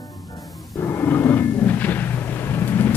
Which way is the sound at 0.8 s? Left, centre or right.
Left.